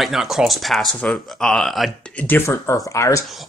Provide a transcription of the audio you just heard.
Not cross paths with a different Earth Iris.